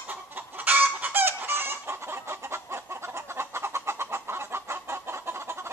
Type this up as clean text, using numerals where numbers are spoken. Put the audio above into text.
(no speech)